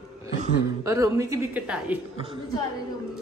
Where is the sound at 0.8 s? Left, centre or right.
Centre.